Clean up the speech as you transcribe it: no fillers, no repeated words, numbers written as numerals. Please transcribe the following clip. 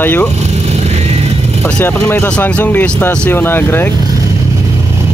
Ayo. Persiapan melintas langsung di Stasiun Nagreg.